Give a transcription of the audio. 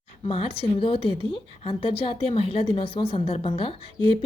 మార్చి 8వ తేదీ అంతర్జాతీయ మహిళా దినోత్సవం సందర్భంగా ఏపీ.